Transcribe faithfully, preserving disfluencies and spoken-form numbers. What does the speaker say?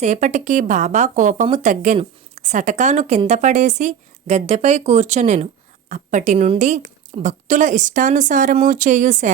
సేపటికి బాబా కోపము తగ్గెను. సటకాను కింద పడేసి గద్దెపై కూర్చొనెను. అప్పటి నుండి భక్తుల ఇష్టానుసారము చేయు.